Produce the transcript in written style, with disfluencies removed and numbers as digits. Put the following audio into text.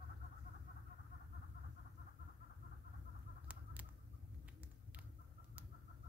(no speech)